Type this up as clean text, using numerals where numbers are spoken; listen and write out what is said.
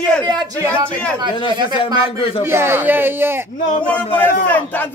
Jail. You know, seh Mongrels. Yeah, yeah, yeah. No, worry about your sentence.